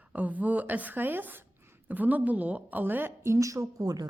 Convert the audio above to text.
В СХС воно було, але іншого кольору.